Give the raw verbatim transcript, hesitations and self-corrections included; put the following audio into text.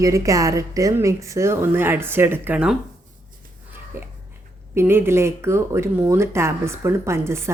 ഈ ഒരു carrot mix ഒന്ന് അടിച്ചെടുക്കണം. പിന്നെ ഇതിലേക്ക് ഒരു മൂന്ന് ടേബിൾ സ്പൂൺ പഞ്ചസാര.